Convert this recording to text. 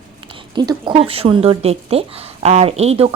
কিন্তু খুব সুন্দর দেখতে। আর এই দোকান।